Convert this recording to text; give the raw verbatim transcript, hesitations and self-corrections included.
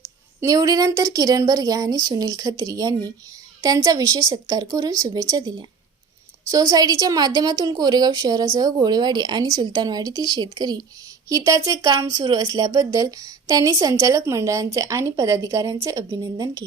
निवडीनंतर किरण बर्गे आणि सुनील खत्री यांनी त्यांचा विशेष सत्कार करून शुभेच्छा दिल्या. सोसायटीच्या माध्यमातून कोरेगाव शहरासह गोळेवाडी आणि सुलतानवाडीतील शेतकरी हिताचे काम सुरू असल्याबद्दल त्यांनी संचालक मंडळांचे आणि पदाधिकाऱ्यांचे अभिनंदन केले.